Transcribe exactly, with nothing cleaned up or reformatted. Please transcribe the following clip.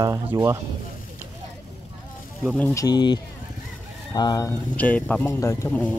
Vừa vừa mình chỉ à chế bà mong đợi cho một.